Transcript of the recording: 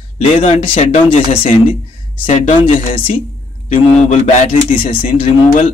లేదు అంటే shut down చేసేసేయండి. షట్ డౌన్ చేసేసి రిమూవబుల్ బ్యాటరీ తీసేసేయండి. రిమూవల్.